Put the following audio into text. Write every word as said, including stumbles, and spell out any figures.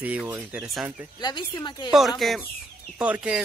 Interesante. La víctima que Porque, porque.